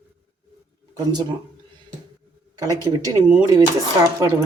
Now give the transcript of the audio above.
கொஞ்சமாக கலக்கி விட்டு நீ மூடி வச்சு சாப்பாடு.